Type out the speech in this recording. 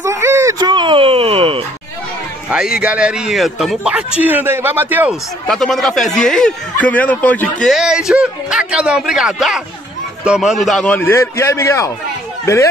Um vídeo! Aí, galerinha, tamo partindo, hein? Vai, Matheus! Tá tomando um cafezinho aí? Comendo um pão de queijo? Ah, cada um, obrigado, tá? Tomando o Danone dele. E aí, Miguel? Beleza?